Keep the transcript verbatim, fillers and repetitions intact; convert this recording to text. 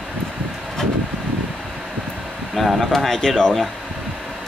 Nè, nó có hai chế độ nha.